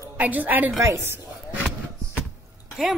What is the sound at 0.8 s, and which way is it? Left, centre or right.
Speech, right.